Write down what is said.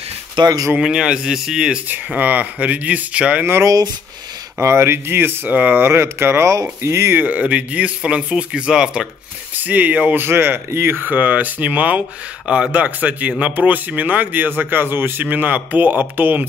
Также у меня здесь есть редис China Rose, редис Red Coral и редис французский завтрак. Все я уже их снимал. Да, кстати, на Про семена, где я заказываю семена по оптовым